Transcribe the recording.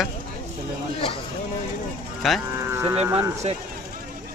सुलेमान. काय? सुलेमान शेख.